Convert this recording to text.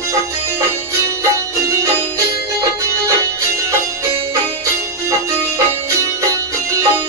(no speech)